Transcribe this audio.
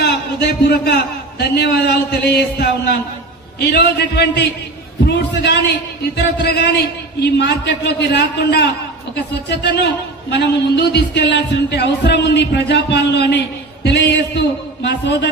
హృదయపూర్వక ధన్యవాదాలు తెలియజేస్తా ఉన్నాను. ఈ రోజు ఫ్రూట్స్ గాని ఇతరత్ర గాని ఈ మార్కెట్ లోకి రాకుండా ఒక స్వచ్ఛతను మనము ముందుకు తీసుకెళ్లాల్సిన అవసరం ఉంది ప్రజాపాలనలో అని తెలియజేస్తూ మా సోదరు.